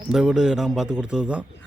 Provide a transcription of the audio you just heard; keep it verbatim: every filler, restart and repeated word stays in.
இந்த வீடு நான் பார்த்து கொடுத்தது தான்.